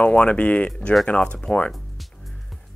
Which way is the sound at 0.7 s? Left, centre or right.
Centre.